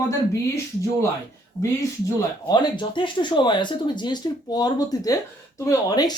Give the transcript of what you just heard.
আমাদের 20 জুলাই, 20 জুলাই অনেক যথেষ্ট সময় আছে। তুমি জিএসটির পরবর্তীতে তুমি অনেক।